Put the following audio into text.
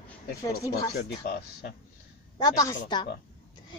Eccolo qua, fior di pasta. La pasta. Eccolo qua.